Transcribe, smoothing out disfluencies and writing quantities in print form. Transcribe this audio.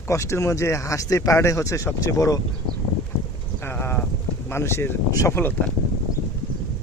কষ্টের মাঝে হাসতে পারাটাই হচ্ছে সবচেয়ে বড় মানুষের সফলতা।